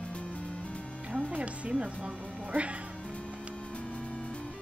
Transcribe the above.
I don't think I've seen this one before.